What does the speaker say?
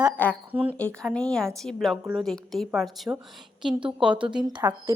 এখন এখানেই আছি, ব্লগগুলো দেখতেই পারছো, কিন্তু কতদিন থাকতে।